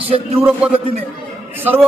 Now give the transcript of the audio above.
अतिशय तीव्र पद्धतीने सर्व.